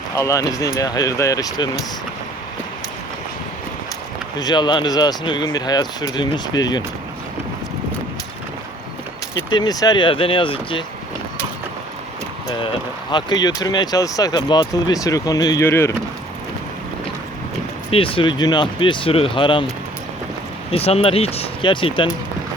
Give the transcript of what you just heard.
Allah'ın izniyle hayırda yarıştığımız, Yüce Allah'ın rızasına uygun bir hayat sürdüğümüz bir gün. Gittiğimiz her yerde ne yazık ki hakkı götürmeye çalışsak da batıl bir sürü konuyu görüyorum. Bir sürü günah, bir sürü haram. İnsanlar hiç gerçekten